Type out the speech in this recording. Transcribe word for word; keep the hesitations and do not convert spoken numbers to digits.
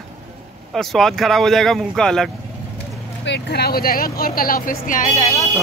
और स्वाद खराब हो जाएगा मुंह का अलग, पेट खराब हो जाएगा और कल ऑफिस नहीं आया जाएगा।